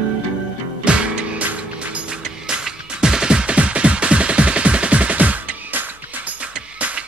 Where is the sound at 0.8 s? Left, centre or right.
Right.